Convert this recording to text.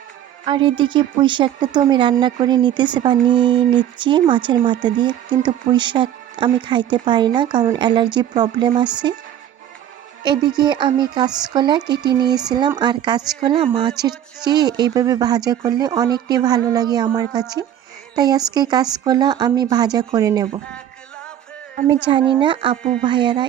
আর এদিকে পুঁই শাকটা তো আমি রান্না করে নিতেছি বা নিয়ে নিচ্ছি মাছের মাথা দিয়ে, কিন্তু পুঁই শাক আমি খাইতে পারি না, কারণ অ্যালার্জি প্রবলেম আছে। এদিকে আমি কাঁচকলা কেটে নিয়েছিলাম, আর কাঁচকলা মাছের চেয়ে এইভাবে ভাজা করলে অনেকটাই ভালো লাগে আমার কাছে, তাই আজকে কাঁচকলা আমি ভাজা করে নেব। আমি জানি না আপু ভাইয়ারা।